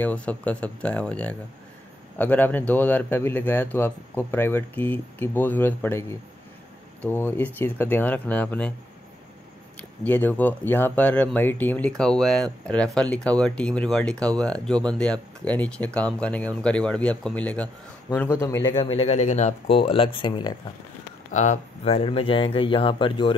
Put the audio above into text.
वो सब का सब ज़ाया हो जाएगा। अगर आपने 2000 रुपया भी लगाया तो आपको प्राइवेट की बहुत ज़रूरत पड़ेगी, तो इस चीज़ का ध्यान रखना है आपने। ये देखो यहाँ पर my team लिखा हुआ है, रेफ़र लिखा हुआ है, टीम रिवार्ड लिखा हुआ है। जो बंदे आपके नीचे काम करेंगे उनका रिवार्ड भी आपको मिलेगा, उनको तो मिलेगा मिलेगा, लेकिन आपको अलग से मिलेगा। आप वैलेट में जाएंगे, यहाँ पर जो।